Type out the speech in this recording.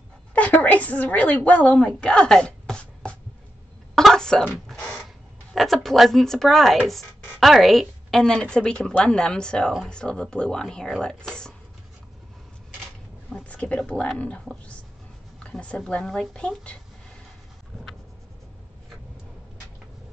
That erases really well. Oh my God. Awesome. That's a pleasant surprise. All right. And then it said we can blend them, so I still have the blue on here. Let's give it a blend. We'll just kind of said blend like paint.